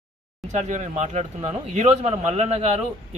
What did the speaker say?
ఇన్ఛార్జ్గా నేను మాట్లాడుతున్నాను. ఈరోజు మన మల్లన్న గారు.